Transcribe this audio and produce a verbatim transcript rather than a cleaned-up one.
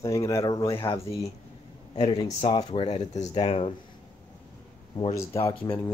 Thing, and I don't really have the editing software to edit this down. More just documenting.